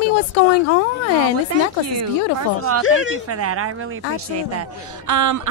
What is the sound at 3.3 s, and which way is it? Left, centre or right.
Speech, right.